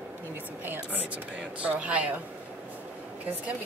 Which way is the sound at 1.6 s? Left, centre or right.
Right.